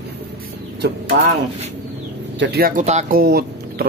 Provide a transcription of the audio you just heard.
Jepang. Jadi aku takut.